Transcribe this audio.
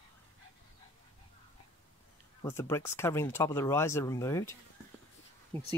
With the bricks covering the top of the riser removed, you can see